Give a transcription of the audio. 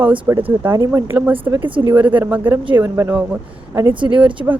पाऊस पडत होता आणि म्हटलं मस्तपैकी चुलीवर गरमागरम जेवण बनवावं आणि चुलीवरची.